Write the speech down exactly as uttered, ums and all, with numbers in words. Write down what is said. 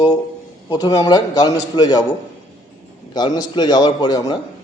তো প্রথমে আমরা গার্মেন্টস খুলে যাব। গার্মেন্টস খুলে যাওয়ার পরে আমরা।